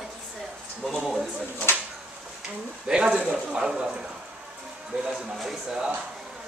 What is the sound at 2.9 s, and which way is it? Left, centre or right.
Speech, centre.